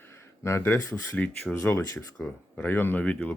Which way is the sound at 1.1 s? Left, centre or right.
Centre.